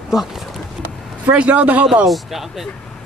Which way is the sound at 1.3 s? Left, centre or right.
Right.